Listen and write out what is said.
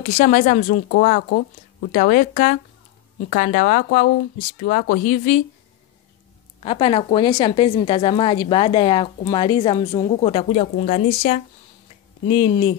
Ukishamaliza mzunguko wako, utaweka mkanda wako au mshipi wako hivi. Hapa nakuonyesha mpenzi mtazamaji, baada ya kumaliza mzunguko utakuja kuunganisha nini.